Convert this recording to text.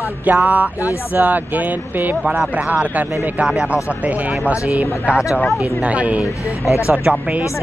क्या इस गेंद पे बड़ा प्रहार करने में कामयाब हो सकते हैं वसीम काचरो की नहीं? 124।